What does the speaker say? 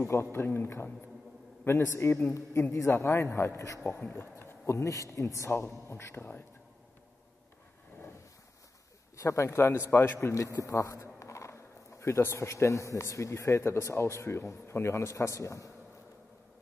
Gott dringen kann, wenn es eben in dieser Reinheit gesprochen wird und nicht in Zorn und Streit. Ich habe ein kleines Beispiel mitgebracht für das Verständnis, wie die Väter das ausführen, von Johannes Cassian.